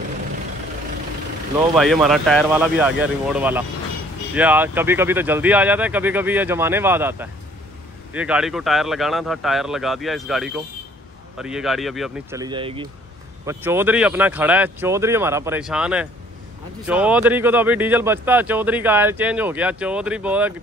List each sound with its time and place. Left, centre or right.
1.8 s speech: centre